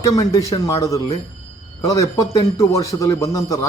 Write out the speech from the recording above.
Documentation ಮಾಡೋದ್ರಲ್ಲಿ ಕಳೆದ 78 ವರ್ಷದಲ್ಲಿ ಬಂದಂಥ.